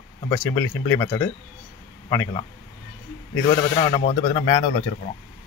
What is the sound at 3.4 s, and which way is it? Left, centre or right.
Speech, centre.